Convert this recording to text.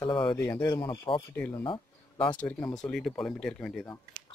செலவாகுது, எந்த விதமான ப்ராஃபிட்டும் இல்லைன்னா லாஸ்ட் வரைக்கும் நம்ம சொல்லிட்டு புலம்பிட்டே இருக்க வேண்டியதுதான்.